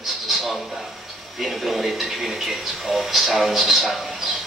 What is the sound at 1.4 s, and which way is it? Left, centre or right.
Speech, centre.